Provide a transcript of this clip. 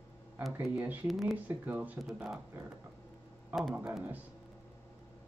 Okay, yeah, she needs to go to the doctor. Oh my goodness.